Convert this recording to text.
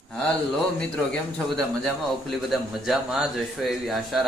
હાલો મિત્રો, કેમ છો બધા? મજામાં? હોપફુલી બધા મજામાં જ હશો એવી આશા.